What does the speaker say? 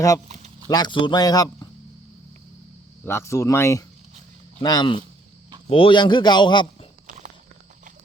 ครับหลักสูตรใหม่ครับ หลักสูตรใหม่ น้ำ โบยังคือเก่าครับ